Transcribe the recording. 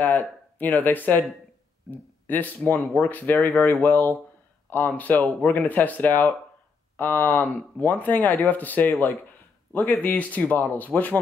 That, you know, they said this one works very, very well. So we're going to test it out. One thing I do have to say, like, look at these two bottles. Which one